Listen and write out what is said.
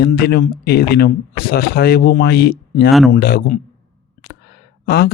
എന്തിനും ഏതിനും സഹായവുമായി ഞാനുണ്ടാകും. ആ.